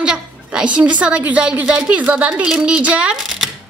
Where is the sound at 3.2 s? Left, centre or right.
Centre.